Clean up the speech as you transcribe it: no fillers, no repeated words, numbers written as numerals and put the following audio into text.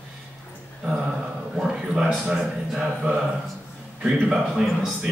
Weren't here last night, and I've dreamed about playing this theater.